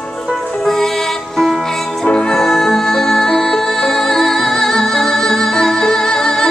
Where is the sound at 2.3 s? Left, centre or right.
Centre.